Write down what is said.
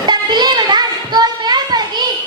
தன் பிள்ளைகளுடன் தோழ்மையாய் பழகி.